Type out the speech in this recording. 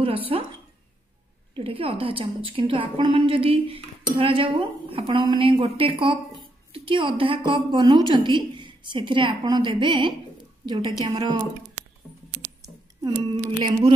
ରସ, ଯେଉଁଟାକି ଅଧା ଚାମଚ। କିନ୍ତୁ ଆପଣମାନେ ଯଦି ଧରାଯାଉ ଆପଣମାନେ ଗୋଟେ କପ୍ କି ଅଧା କପ୍ ବନାଉଛନ୍ତି, ସେଥିରେ ଆପଣ ଦେବେ ଯେଉଁଟାକି ଆମର ଲେମ୍ବୁ।